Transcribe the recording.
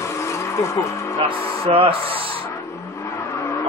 Jasses.